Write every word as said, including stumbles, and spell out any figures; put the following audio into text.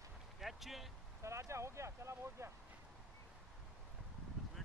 Catch. चल आजा, हो गया, चल अब हो गया।